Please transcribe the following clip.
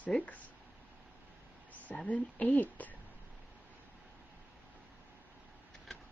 6, 7, 8.